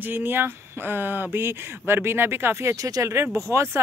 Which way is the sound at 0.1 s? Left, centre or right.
Right.